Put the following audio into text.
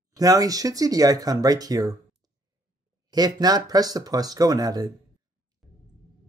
Now you should see the icon right here. If not, press the plus, go and add it.